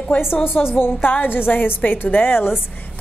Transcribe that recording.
Quais são as suas vontades a respeito delas?